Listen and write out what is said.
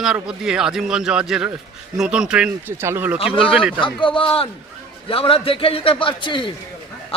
উপর দিয়ে আজিমগঞ্জ যাওয়ার যে নতুন ট্রেন চালু হলো, কি বলবেন এটা নিয়ে? ভাগ্যবান যে আমরা দেখে যেতে পারছি।